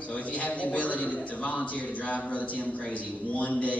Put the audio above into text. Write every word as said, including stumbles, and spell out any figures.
So if you have the ability to, to volunteer to drive Brother Tim crazy one day.